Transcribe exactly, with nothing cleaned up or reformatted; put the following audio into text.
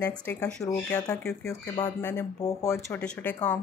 Next day का शुरू हो गया था, क्योंकि उसके बाद मैंने बहुत छोटे छोटे काम।